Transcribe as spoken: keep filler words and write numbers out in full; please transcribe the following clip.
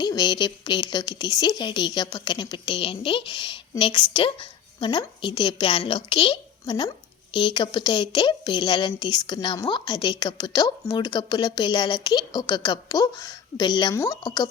వేరే ప్లేట్లోకి తీసి రెడీగా పక్కన పెట్టేయండి. నెక్స్ట్ మనం ఇదే ప్యాన్లోకి మనం ఏ కప్పుతో అయితే పేలాలను తీసుకున్నామో అదే కప్పుతో మూడు కప్పుల పేలాలకి ఒక కప్పు బెల్లము, ఒక.